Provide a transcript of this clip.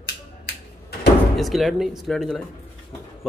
इसकी लाइट नहीं, इसकी लाइट जलाएं।